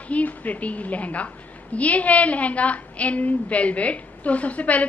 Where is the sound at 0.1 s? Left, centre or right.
Left.